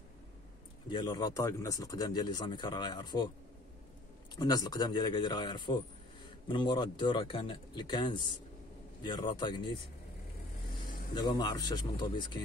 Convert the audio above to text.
ديال الرطاق. الناس القدام ديال les Amicales راه غيعرفوه، والناس القدام ديال اكادير غيعرفوه. من مورا ال deux راه كان ال 15 ديال الرطاق نيت. دابا ما عرفتش اش من طوبيس كاين.